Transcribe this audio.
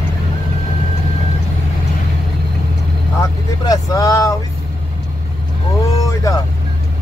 Aqui tem pressão, isso. Cuida.